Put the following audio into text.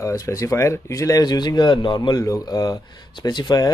specifier. Usually I was using a normal specifier.